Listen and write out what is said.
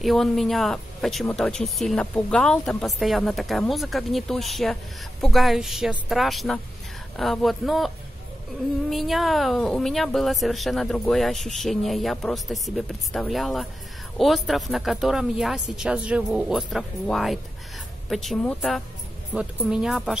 И он меня почему-то очень сильно пугал, там постоянно такая музыка гнетущая, пугающая, страшно. Вот, но у меня было совершенно другое ощущение. Я просто себе представляла остров, на котором я сейчас живу, остров Уайт. Почему-то вот у меня